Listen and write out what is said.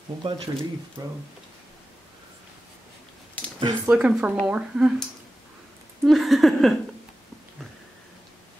What about your leaf, bro? He's looking for more.